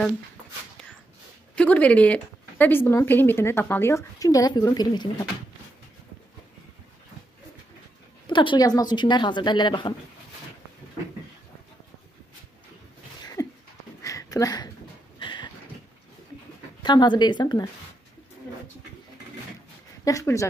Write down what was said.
Fiqur verilib və biz bunun perimetrini tapmalıyıq. Kim gələr fiqurun perimetrini tapar? Bu tapşırığı yazmaq üçün kimlər hazırdır? Əllərə baxın. Pınar. Tam hazır deyilsən Pınar. Yaxşı, buyur.